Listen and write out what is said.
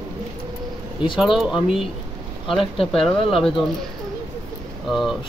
এছাড়াও আমি আর একটা প্যারালাল আবেদন।